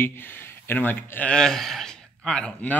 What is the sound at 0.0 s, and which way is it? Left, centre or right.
Speech, left.